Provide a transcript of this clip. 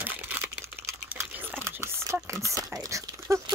She's actually stuck inside.